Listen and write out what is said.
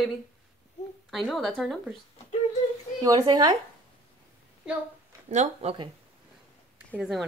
Baby. I know, that's our numbers. You want to say hi? No. No? Okay. He doesn't want.